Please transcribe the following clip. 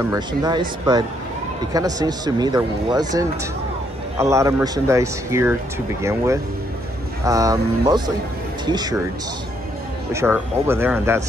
Merchandise, but it kind of seems to me there wasn't a lot of merchandise here to begin with. Mostly t-shirts, which are over there on that